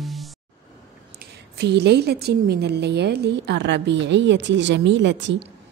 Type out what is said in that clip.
في ليلة من الليالي الربيعية الجميلة.